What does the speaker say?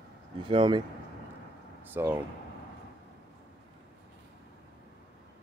You feel me? So.